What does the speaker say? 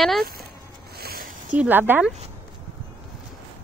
Bananas? Do you love them?